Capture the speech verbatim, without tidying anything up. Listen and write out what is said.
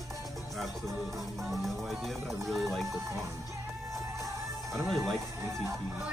Absolutely no idea, but I really like the song. I don't really like N C T.